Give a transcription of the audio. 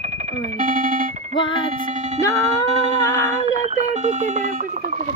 Already. What? No!